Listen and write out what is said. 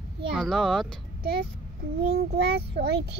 Yeah. A lot. There's green grass right.